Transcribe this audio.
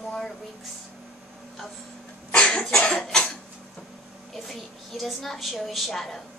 More weeks of winter weather. If he does not show his shadow.